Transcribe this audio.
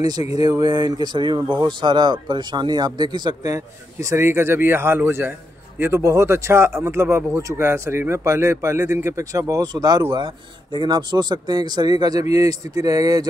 से घिरे हुए हैं, इनके शरीर में बहुत सारा परेशानी, आप देख ही सकते हैं कि शरीर का जब ये हाल हो जाए, ये तो बहुत अच्छा मतलब अब हो चुका है शरीर में, पहले दिन के अपेक्षा बहुत सुधार हुआ है। लेकिन आप सोच सकते हैं कि शरीर का जब ये स्थिति रहेगा।